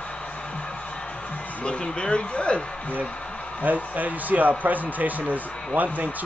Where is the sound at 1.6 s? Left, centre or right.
Left.